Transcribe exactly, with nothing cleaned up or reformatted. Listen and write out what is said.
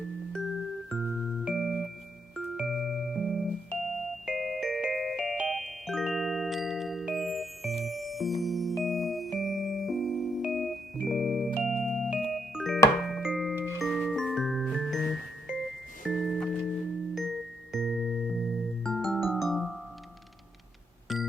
(no speech)